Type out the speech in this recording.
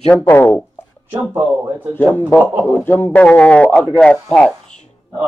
Jumbo. Jumbo. It's a jumbo. Jumbo autograph patch. Oh,